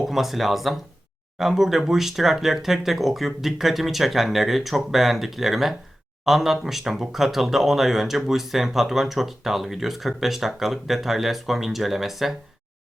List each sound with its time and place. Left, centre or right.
0.0 s speech: centre